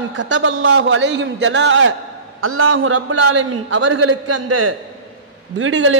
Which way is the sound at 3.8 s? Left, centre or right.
Right.